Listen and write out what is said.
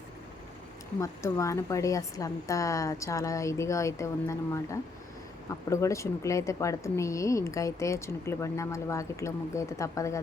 మొత్తం వాన పడి అసలు అంతా చాలా ఇదిగా అయితే ఉందన్నమాట. అప్పుడు కూడా చినుకులు అయితే పడుతున్నాయి. ఇంకా అయితే చినుకులు పడినా మళ్ళీ వాకిట్లో ముగ్గు అయితే తప్పదు కదా.